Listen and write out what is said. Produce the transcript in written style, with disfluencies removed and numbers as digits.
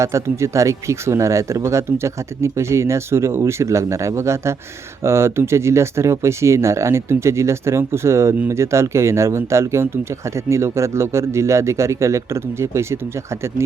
आता तुमची तारीख फिक्स होणार आहे. तर बघा, तुमच्या खात्यातनी पैसे येण्यास उशीर लागणार आहे. बघा, आता तुमच्या जिल्हास्तरीय पैसे येणार आणि तुमच्या जिल्हास्तरीय म्हणजे तालुक्यावर येणार, पण तालुक्याहून तुमच्या खात्यातनी लवकरात लवकर जिल्हाधिकारी, कलेक्टर तुमचे पैसे तुमच्या खात्यातनी.